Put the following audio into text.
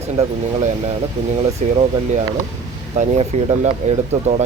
കുഞ്ഞുങ്ങൾ തന്നെയാണ്. കുഞ്ഞുങ്ങൾ സീറോ കല്ലിയാണ്. തനിയെ ഫീഡെല്ലാം എടുത്ത് തുടങ്ങി.